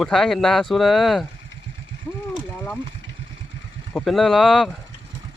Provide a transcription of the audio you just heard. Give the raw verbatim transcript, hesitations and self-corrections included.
ท้ายเห็นนาสุนะ Lo lắm. ผมเป็นเรื่องหรอก.